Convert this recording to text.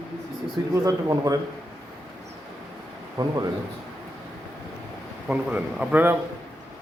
সিডিও স্যারকে ফোন করেন, ফোন করেন, ফোন করেন আপনারা।